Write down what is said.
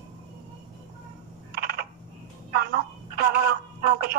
No, no, no, no, no, no.